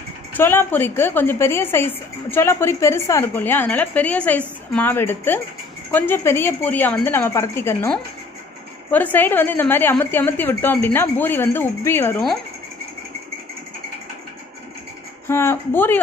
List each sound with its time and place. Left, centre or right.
0.4 s a woman's voice: centre
15.2 s a woman's voice: centre